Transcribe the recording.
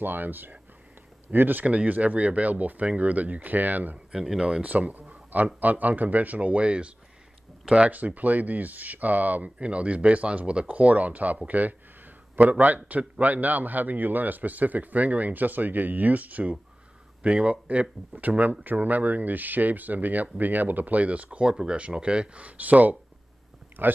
Lines, you're just going to use every available finger that you can, and in some unconventional ways to actually play these bass lines with a chord on top, okay? But right now, I'm having you learn a specific fingering just so you get used to being able to remembering these shapes and being able to play this chord progression, okay? So I